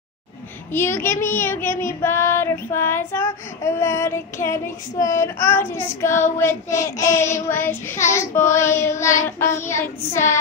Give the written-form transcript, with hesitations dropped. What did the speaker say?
You give me butterflies, and that I can't explain. I'll just go with it anyways, 'cause boy, you light up inside.